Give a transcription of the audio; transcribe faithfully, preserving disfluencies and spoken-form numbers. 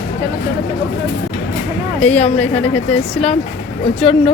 চলো চলো চলো। এই আমরা এখানে খেতে এসেছিলাম, প্রচণ্ড।